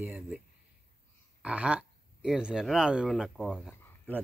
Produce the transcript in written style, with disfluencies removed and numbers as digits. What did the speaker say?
Ajá, encerrado en una cosa.